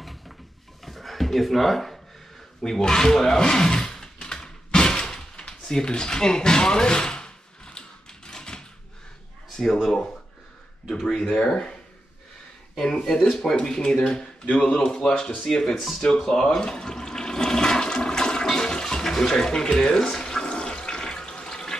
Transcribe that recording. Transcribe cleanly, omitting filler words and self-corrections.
If not, we will pull it out, see if there's anything on it. See a little debris there. And at this point, we can either do a little flush to see if it's still clogged, which I think it is.